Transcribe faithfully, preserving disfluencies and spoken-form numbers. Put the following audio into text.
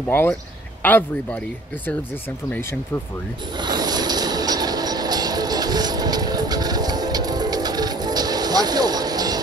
Wallet. Everybody deserves this information for free. I feel